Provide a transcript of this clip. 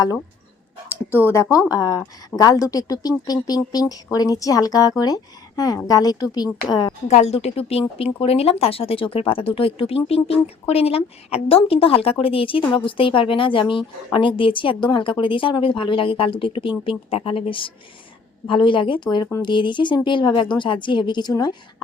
কালো। তো দেখো গাল দুটো একটু pink pink pink pink করে নিচ্ছি হালকা করে। হ্যাঁ, গালে একটু পিঙ্ক, গাল দুটো একটু পিঙ্ক পিঙ্ক করে নিলাম, তার সাথে চোখের পাতা দুটো একটু pink pink pink করে নিলাম। একদম কিন্তু হালকা করে দিয়েছি, তোমরা বুঝতেই পারবে না যে আমি অনেক দিয়েছি, একদম হালকা করে দিয়েছি। আর আমার বেশ ভালোই লাগে গাল দুটো একটু পিঙ্ক পিঙ্ক দেখালে, বেশ ভালোই লাগে। তো এরকম দিয়ে দিয়েছি, সিম্পলভাবে একদম সাজছি, হেভি কিছু নয়।